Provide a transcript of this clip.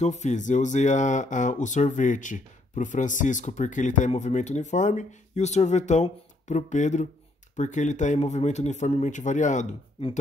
Eu fiz? Eu usei o sorvete para o Francisco porque ele está em movimento uniforme e o sorvetão para o Pedro porque ele está em movimento uniformemente variado.